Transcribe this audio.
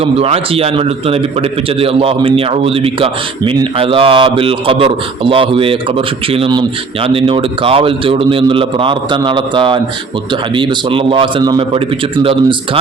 ദുആ ചെയ്യാൻ വേണ്ടി നബി പഠിപ്പിച്ചത് അല്ലാഹുമ്മ ഇന്നി അഊദു ബിക മിൻ അദാബിൽ ഖബർ, അല്ലാഹുവേ ഖബർ ശിക്ഷയിൽ നിന്നും ഞാൻ നിന്നോട് കാവൽ തേടുന്നു എന്നുള്ള പ്രാർത്ഥന നടത്താൻ മുത്ത് ഹബീബ് സ്വല്ലല്ലാഹു അലൈഹി വസല്ലം നമ്മെ പഠിപ്പിച്ചിട്ടുണ്ട്. അത്.